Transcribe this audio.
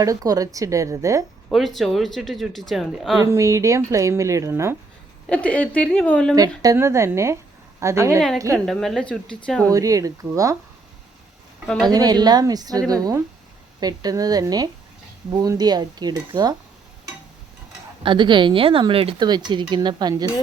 കുറച്ചിടരുത്. ഒഴിച്ചോ, ഒഴിച്ചിട്ട് ചുറ്റിച്ചാൽ മതി. ഒരു മീഡിയം ഫ്ലെയിമിലിടണം. തിരിഞ്ഞു പോവല്ലോ. പെട്ടെന്ന് തന്നെ അത് അങ്ങനെ അനക്കണ്ട, മെല്ലെ ചുറ്റിച്ചാൽ കോരിയെടുക്കുക. അങ്ങനെ എല്ലാ മിശ്രിതവും പെട്ടെന്ന് തന്നെ ബൂന്തിയാക്കിയെടുക്കുക. അത് കഴിഞ്ഞ് നമ്മൾ എടുത്തു വച്ചിരിക്കുന്ന പഞ്ചസാര.